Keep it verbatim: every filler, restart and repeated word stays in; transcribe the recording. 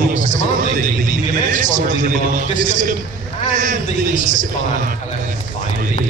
Officer Commanding the B B M S Squadron Leader Mark Discombe and the Spitfire L F five B.